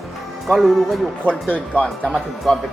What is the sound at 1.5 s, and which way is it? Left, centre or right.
Speech, left.